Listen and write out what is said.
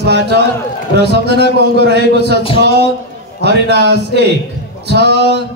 र सम्झनाको अङ्क रहेको छ 6, हरिनास 1, 6।